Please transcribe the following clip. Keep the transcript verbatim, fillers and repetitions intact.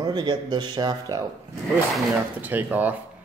In order to get this shaft out, the first thing you have to take off